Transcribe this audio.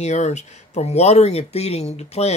he earns from watering and feeding the plants.